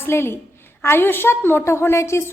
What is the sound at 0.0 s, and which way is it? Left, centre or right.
A woman's voice, left.